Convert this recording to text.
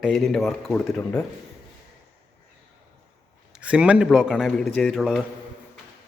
ടൈലിന്റെ work കൊടുത്തിട്ടുണ്ട്. Cement ബ്ലോക്കാണ് വീട് ചെയ്തിട്ടുള്ളത്.